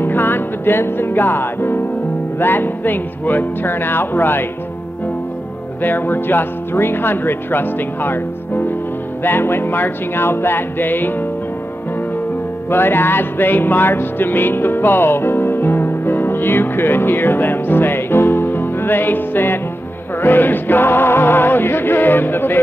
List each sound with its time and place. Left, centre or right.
0.0 s music: left
2.3 s speech: left
5.8 s speech: left
12.6 s music: left
20.2 s speech: left